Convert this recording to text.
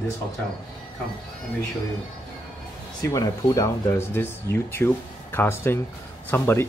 This hotel. Come, let me show you. See, when I pull down, there's this YouTube casting. Somebody